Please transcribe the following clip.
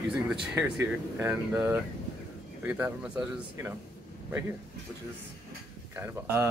Using the chairs here, and we get to have our massages, you know, right here, which is kind of awesome.